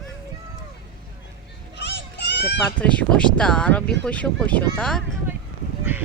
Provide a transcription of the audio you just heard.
Się Patryś huśta, robi husiu husiu, tak?